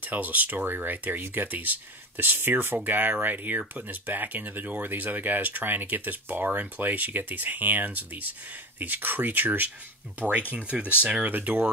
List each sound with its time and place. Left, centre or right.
0.0 s speech: right
10.5 s speech: right
11.2 s speech: right